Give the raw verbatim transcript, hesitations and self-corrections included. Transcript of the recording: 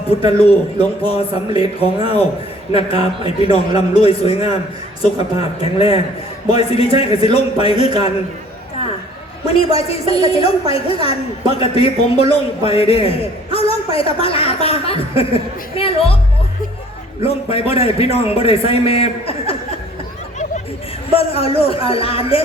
พุทธรูปหลวงพ่อสำเร็จของเฮานะครับไอพี่น้องร่ำรวยสวยงาม สุขภาพแข็งแรงบอยสิริชัยกับสิลงไปคือกัน จ้า มื่อนี้บอยซีซันก็จะลงไปคือกัน ปกติผมบ่ลงไปเด้ เฮาลงไปต่อปลาลาปะ แม่รู้ ลงไปบ่ได้พี่น้องบ่ได้ใส่แมส เบิ่งเอาลูกเอาหลานเด้.